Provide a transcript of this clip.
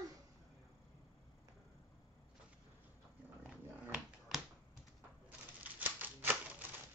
There we are.